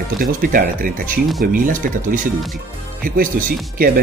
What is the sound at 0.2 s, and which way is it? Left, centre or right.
Speech, right.